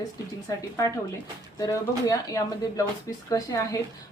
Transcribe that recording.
स्टिचिंगसाठी पाठवले. तर बघूया यामध्ये ब्लाऊज पीस कसे आहेत.